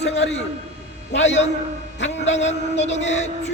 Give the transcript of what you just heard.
생활이 과연 당당한 노동의